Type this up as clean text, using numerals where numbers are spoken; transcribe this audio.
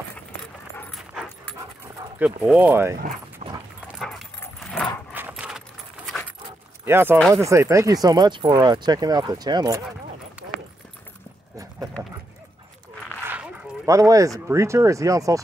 Good boy. Yeah, so I wanted to say thank you so much for checking out the channel. Yeah, no, no problem. By the way, is Breacher, is he on social